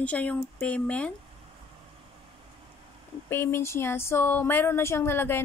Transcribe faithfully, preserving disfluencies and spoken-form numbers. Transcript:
Siya yung payment. Payments niya. So, mayroon na siyang nalagay.